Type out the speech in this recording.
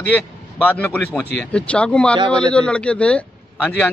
दिए, बाद में पुलिस पहुंची है। ये चाकू मारने वाले जो लड़के थे, हाँ जी।